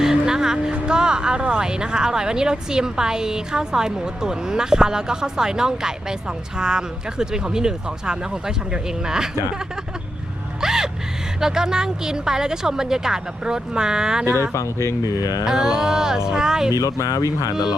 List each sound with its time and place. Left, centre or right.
0.0 s speech: centre
10.6 s gasp: centre
11.3 s speech: centre
15.4 s speech: centre